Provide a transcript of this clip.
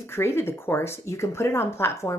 You've created the course, you can put it on platforms